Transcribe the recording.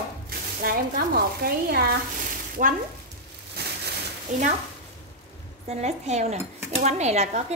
Là em có một cái quánh inox stainless steel nè. Cái quánh này là có cái.